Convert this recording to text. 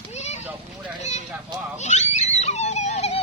ดอกงูแล้วจะตีกันขอเอา